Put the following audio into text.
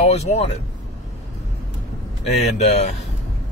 Always wanted. And